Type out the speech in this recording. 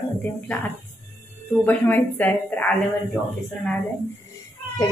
ते म्हटलं आज तू बनवायचं आहे. तर आल्यावरती ऑफिसवरून आलं.